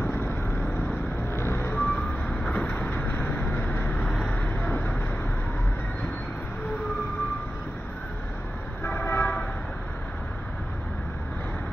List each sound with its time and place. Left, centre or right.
1.4 s vehicle: left
3.1 s vehicle: left
4.1 s vehicle: centre
4.6 s vehicle: left
8.8 s vehicle: left